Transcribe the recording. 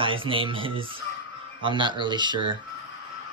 Guy's name is. I'm not really sure.